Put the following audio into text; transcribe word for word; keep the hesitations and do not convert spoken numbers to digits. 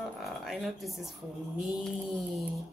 Uh, I know this is for me.